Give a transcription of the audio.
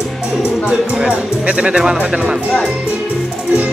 A ver, mete, mete la mano, mete la mano.